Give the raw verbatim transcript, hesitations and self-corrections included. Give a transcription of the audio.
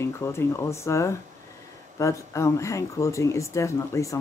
Quilting also, but um, hand quilting is definitely something.